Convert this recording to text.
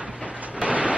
(no speech)